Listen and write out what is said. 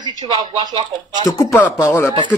Tu vas voir, tu vas comprendre. Je te coupe pas la parole, hein, parce que